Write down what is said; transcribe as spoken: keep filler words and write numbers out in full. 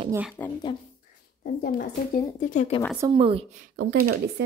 Cả nhà, tám trăm, tám trăm mã số chín. Tiếp theo cây mã số mười, cũng cây nội địa.